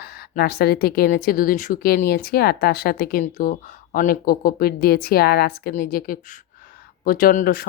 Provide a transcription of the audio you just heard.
Nursery থেকে এনেছি, দুদিন শুকিয়ে নিয়েছি, আর তার সাথে কিন্তু অনেক কোকোপিট দিয়েছি। আর আজকে নিজেকে প্রচণ্ড।